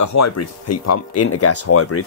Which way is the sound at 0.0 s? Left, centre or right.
Left.